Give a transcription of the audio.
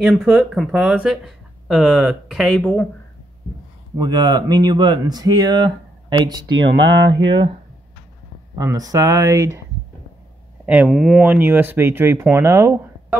Input, composite, cable. We got menu buttons here, HDMI here on the side, and one USB 3.0.